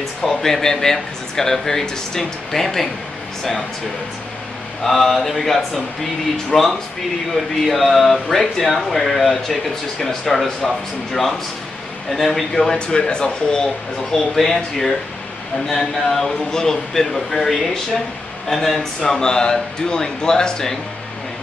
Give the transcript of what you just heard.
It's called Bamp Bamp Bamp because it's got a very distinct bamping sound to it. Then we got some BD drums. BD would be a breakdown where Jacob's just going to start us off with some drums. And then we go into it as a whole band here, and then with a little bit of a variation, and then some dueling blasting.